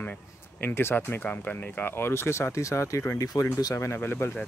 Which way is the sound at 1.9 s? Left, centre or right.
Left.